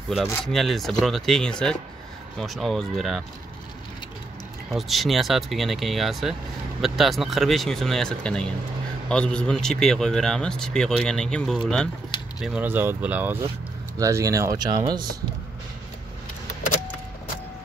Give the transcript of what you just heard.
Bo'ladi. Bu signalizatsiya bironta teginsa, mashina ovoz beradi. Hozir tishini yasatib kelgan ekan egasi. Bittasini 45 ming so'mdan yasatgan ekan. Hozir biz buni chipiga qo'yib beramiz. Chipiga qo'ygandan keyin bu bilan bemalol zavod bo'ladi. Hozir зажигание ochamiz.